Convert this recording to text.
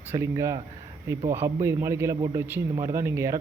சரிங்களா? இப்போது ஹப்பு இது மாதிரி கீழே போட்டு வச்சு இந்த மாதிரி தான் நீங்கள்.